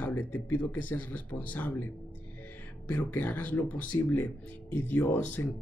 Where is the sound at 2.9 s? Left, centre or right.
Left.